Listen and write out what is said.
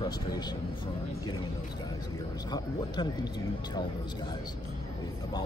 Frustration from getting in those guys' ears. What kind of things do you tell those guys about